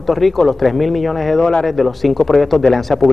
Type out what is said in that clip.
Rico los 3.000 millones de dólares de los 5 proyectos de Alianza Pública.